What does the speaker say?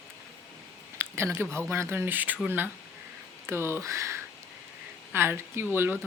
কেন কি ভগবান তো নিষ্ঠুর না। তো আর কি বলবো।